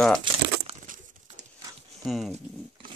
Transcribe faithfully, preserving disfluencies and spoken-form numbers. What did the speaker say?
Got. Hmm.